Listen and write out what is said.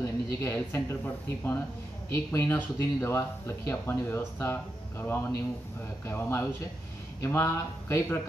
એની જગ્યાએ health centre પરથી પણ એક મહિના સુધીની દવા લખી આપવાની વ્યવસ્થા કરવાની કહેવામાં આવ્યું છે. એમાં કઈ પ્રકાર